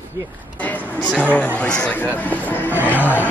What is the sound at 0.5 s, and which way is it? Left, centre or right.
Speech, centre.